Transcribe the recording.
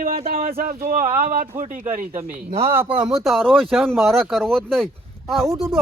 વાત આવે સાહેબ, જો આ વાત ખોટી કરી તમે. ના, પણ અમે તારો સંગ મારે કરવો જ નહીં. આવું તું.